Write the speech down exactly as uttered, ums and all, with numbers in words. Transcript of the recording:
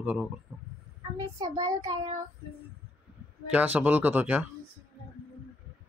करो करो। हमें सबल करो। क्या सबल का तो क्या?